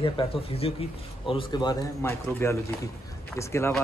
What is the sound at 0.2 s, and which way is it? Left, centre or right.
Speech, centre.